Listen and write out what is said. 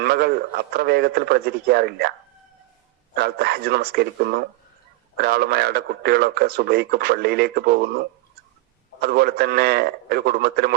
നന്മകൾ അത്ര വേഗത്തിൽ പ്രചരിക്കാറില്ല. ഒരാൾ തഹജ്ജുദ് നമസ്കരിക്കുന്നു, ഒരാളും അയാളുടെ കുട്ടികളൊക്കെ സുബഹിക്ക് പള്ളിയിലേക്ക് പോകുന്നു. അതുപോലെ തന്നെ ഒരു കുടുംബത്തിലെ.